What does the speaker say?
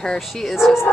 Her, she is just